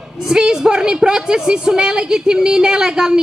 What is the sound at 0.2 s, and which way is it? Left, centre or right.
Speech, centre.